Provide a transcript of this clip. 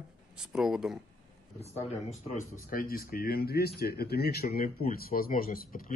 С проводом. Представляем устройство SkyDisco UM200. Это микшерный пульт с возможностью подключения.